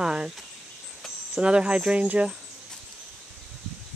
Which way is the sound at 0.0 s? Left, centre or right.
Centre.